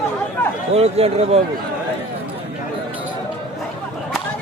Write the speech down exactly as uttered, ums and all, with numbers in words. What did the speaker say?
Phone వచ్చింటారా Babu.